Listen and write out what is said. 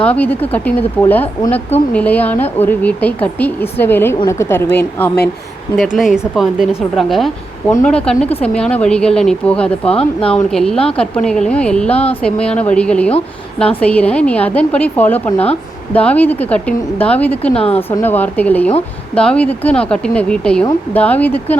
தாவீதுக்கு கட்டினது போல உனக்கும் நிலையான ஒரு வீட்டை கட்டி இஸ்ரவேலை உனக்கு தருவேன். ஆமென். இந்த இடத்துல ஏசப்பா வந்து என்ன சொல்கிறாங்க, உன்னோட கண்ணுக்கு செம்மையான வழிகளில் நீ போகாதப்பா, நான் உனக்கு எல்லா கற்பனைகளையும் எல்லா செம்மையான வழிகளையும் நான் செய்கிறேன். நீ அதன்படி ஃபாலோ பண்ணால் தாவீதுக்கு நான் சொன்ன வார்த்தைகளையும் தாவீதுக்கு நான் கட்டின வீட்டையும் தாவீதுக்கு